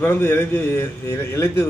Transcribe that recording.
பிறந்து இழைத்து.